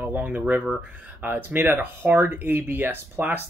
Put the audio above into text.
Along the river. It's made out of hard ABS plastic.